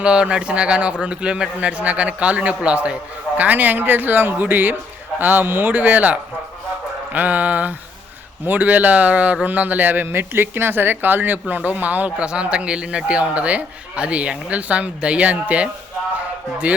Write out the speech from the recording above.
నడిచినా కానీ, ఒక 2 కిలోమీటర్లు నడిచినా కానీ కాళ్ళు నొప్పులు వస్తాయి. కానీ వెంకటేశ్వర స్వామి గుడి 3250 మెట్లు ఎక్కినా సరే కాళ్ళు నొప్పులు ఉండవు. మామూలు ప్రశాంతంగా వెళ్ళినట్టుగా ఉంటుంది. అది వెంకటేశ్వర స్వామి దయ అంతే.